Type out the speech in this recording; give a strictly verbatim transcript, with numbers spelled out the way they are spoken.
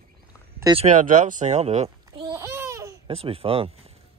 Teach me how to drive this thing, I'll do it. This will be fun.